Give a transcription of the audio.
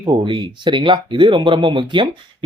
போலி. சரிங்களா? இது ரொம்ப ரொம்ப முக்கியம்.